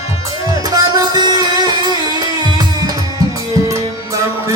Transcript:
নাম।